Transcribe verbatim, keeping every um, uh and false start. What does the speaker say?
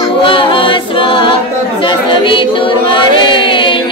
भुवः स्वः तत्सवितुर्वरेण्यं.